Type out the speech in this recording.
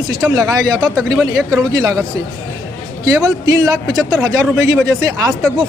System लगाया गया था तकरीबन 1 करोड़ की लागत से। केवल 3,75,000 रुपए की वजह से आज तक वो।